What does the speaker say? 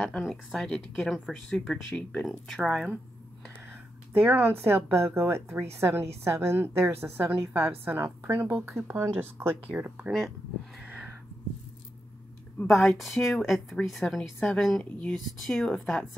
I'm excited to get them for super cheap and try them. They're on sale BOGO at $3.77. There's a 75 cent off printable coupon. Just click here to print it. Buy two at $3.77. Use two of that.